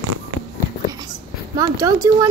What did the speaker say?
Mom, don't do one.